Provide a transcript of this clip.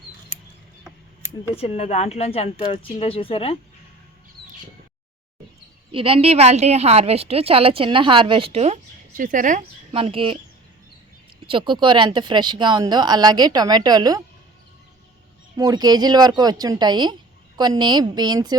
ఇంత చిన్న దాంట్లోంచి ఎంత వచ్చిందో చూసారా. ఇదండి వాళ్ళ హార్వెస్ట్, చాలా చిన్న హార్వెస్ట్. చూసారా మనకి చుక్కకూర ఎంత ఫ్రెష్గా ఉందో. అలాగే టొమాటోలు 3 కేజీల వరకు వచ్చి ఉంటాయి. కొన్ని బీన్స్.